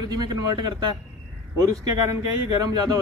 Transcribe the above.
Energy में convert करता है और उसके कारण क्या है, ये गर्म ज़्यादा हो।